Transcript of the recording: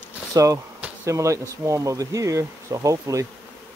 So simulating a swarm over here, so hopefully